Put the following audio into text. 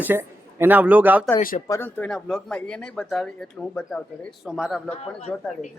છે. એના વ્લોગ આવતા રહેશે, પરંતુ એના વ્લોગમાં એ નહીં બતાવે એટલું હું બતાવતો રહીશ. સો મારા વ્લોગ પણ જોતા રહેજો.